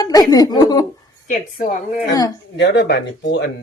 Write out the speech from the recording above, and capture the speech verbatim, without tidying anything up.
เลยนี่ปู่ เจ็ดสองเลย อันเดี๋ยวเด้อบัดนี้ปู่อัน